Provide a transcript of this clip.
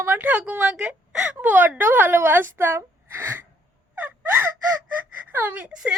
আমার ঠাকুমাকে বড্ড ভালোবাসতাম। আমি।